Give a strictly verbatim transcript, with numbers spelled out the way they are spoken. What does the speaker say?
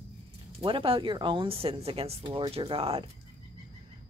What about your own sins against the Lord your God?